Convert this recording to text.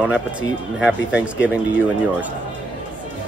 Bon appetit and happy Thanksgiving to you and yours.